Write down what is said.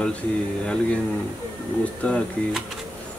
Si alguien gusta, aquí.